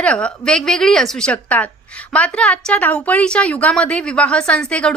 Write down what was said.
वेगवेगळी असू शकतात. मात्र आजच्या धावपळीच्या युगामध्ये विवाह संस्थेकडून.